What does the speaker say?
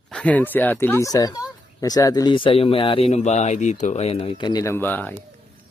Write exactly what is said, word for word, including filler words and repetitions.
Ayan si Ate Lisa. Yan si Ate Lisa yung may-ari ng bahay dito. Ayan o, yung kanilang bahay.